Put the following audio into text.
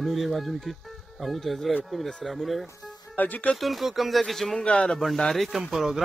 نور هیوادونو کې، هغو ته زړه کومې نه سلامونه وایم. جی کتونکو، کوم ځای کې چې مونږ د بنډارې کوم پروګرام.